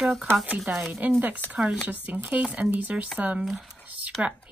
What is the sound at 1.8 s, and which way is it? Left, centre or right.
Speech, right.